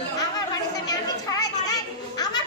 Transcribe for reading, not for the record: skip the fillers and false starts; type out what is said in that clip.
আমার বাড়ির সামনে আমি ছাড়াইতে যাই, আমার।